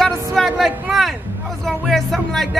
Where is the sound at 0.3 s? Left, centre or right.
Centre.